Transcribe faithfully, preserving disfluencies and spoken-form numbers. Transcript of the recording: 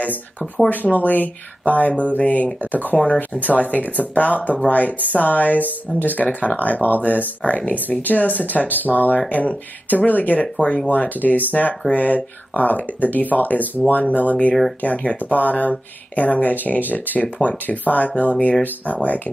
Proportionally by moving the corner until I think it's about the right size. I'm just gonna kinda eyeball this. All right, it needs to be just a touch smaller. And to really get it where you want it to do, snap grid, uh, the default is one millimeter down here at the bottom, and I'm gonna change it to point two five millimeters. That way I can